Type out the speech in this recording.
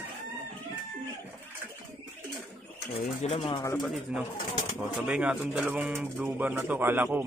So yun sila mga kalapatids, no. So sabay nga itong dalawang blue bar na to, kala ko.